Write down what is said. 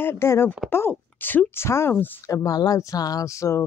Had that about 2 times in my lifetime. So.